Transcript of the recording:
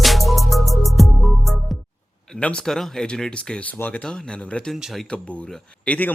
ನಮಸ್ಕಾರ, ಎಜುನೇಟ್ಸ್ಗೆ ಸ್ವಾಗತ. ನಾನು ಮೃತ್ಯುಂಜಯ್ ಕಬ್ಬೂರ್. ಇದೀಗ.